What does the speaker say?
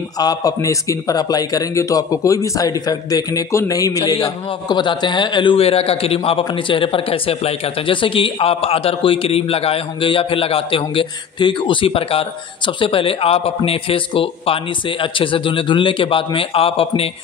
आप अपने स्किन पर अप्लाई करेंगे तो आपको कोई भी साइड इफेक्ट देखने को नहीं मिलेगा। हम आपको बताते हैं एलोवेरा का क्रीम आप अपने चेहरे पर कैसे अप्लाई करते हैं। जैसे कि आप अदर कोई क्रीम लगाए होंगे या फिर लगाते होंगे, ठीक उसी प्रकार सबसे पहले आप अपने फेस को पानी से अच्छे से धुलने के बाद में आप अपने